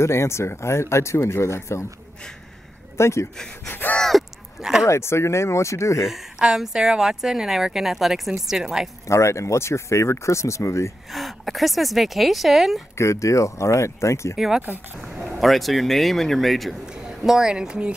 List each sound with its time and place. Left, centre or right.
0.0 s speech: left
3.0 s speech: left
3.6 s gasp: left
4.1 s a sound: centre
4.6 s speech: centre
4.8 s speech: left
6.4 s speech: centre
9.0 s speech: left
11.1 s speech: centre
12.9 s speech: left
14.3 s speech: centre